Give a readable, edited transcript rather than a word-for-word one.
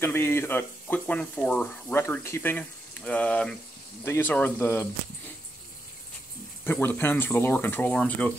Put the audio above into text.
Going to be a quick one for record keeping. These are where the pins for the lower control arms go.